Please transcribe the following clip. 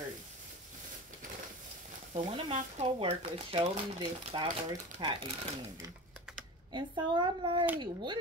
So one of my co-workers showed me this Starburst cotton candy. And so I'm like, what